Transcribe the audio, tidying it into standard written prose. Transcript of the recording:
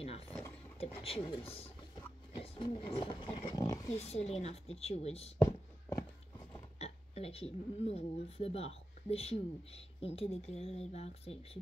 Enough to choose. Let's move this box. He's silly enough to choose. Like she move the box, the shoe into the glitter box. Like she.